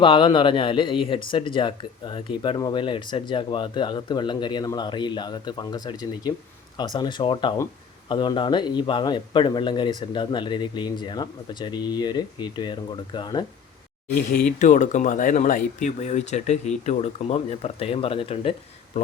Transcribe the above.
ഭാഗം എന്ന് പറഞ്ഞാൽ ഈ headset Jack, keypad മൊബൈലിലെ headset Jack ഭാഗത്ത് അകത്ത് വെള്ളം കയറിയാൽ നമ്മൾ അറിയില്ല, അകത്ത് ഫംഗസ് അടിച്ച് നിൽക്കും, അവസാനം ഷോർട്ടാവും. അതുകൊണ്ടാണ് ഈ ഭാഗം എപ്പോഴും വെള്ളം കയറിയ സെറ്റിന്റെ അകത്ത് നല്ല രീതിയിൽ ക്ലീൻ ചെയ്യണം. അപ്പോൾ ചെറിയൊരു ഹീറ്റ് വെയറും കൊടുക്കുകയാണ്. ഈ ഹീറ്റ് കൊടുക്കുമ്പോൾ, അതായത് നമ്മൾ IP ഉപയോഗിച്ചിട്ട് ഹീറ്റ് കൊടുക്കുമ്പം ഞാൻ പ്രത്യേകം പറഞ്ഞിട്ടുണ്ട്,